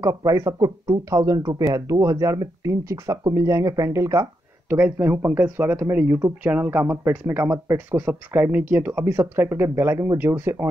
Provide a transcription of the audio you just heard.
का प्राइस आपको 2000 रुपये है। 2000 में 3 चिक्स आपको मिल जाएंगे फैंटेल का। तो गाइस मैं हूं पंकज, स्वागत है मेरे YouTube channel Kamat pets में। कामत पेट्स को सब्सक्राइब नहीं किया तो अभी सब्सक्राइब करके बेल आइकन को जरूर से ऑन।